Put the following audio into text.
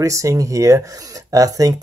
Everything here. I think.